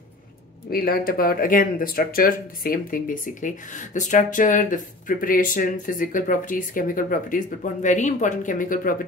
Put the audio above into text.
We learnt about, again, the structure, the same thing basically. The structure, the preparation, physical properties, chemical properties. But one very important chemical property